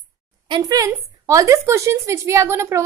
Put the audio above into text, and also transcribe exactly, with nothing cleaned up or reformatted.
And friends, all these questions which we are going to provide.